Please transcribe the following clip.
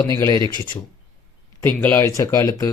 പന്നികളെ രക്ഷിച്ചു. തിങ്കളാഴ്ച കാലത്ത്.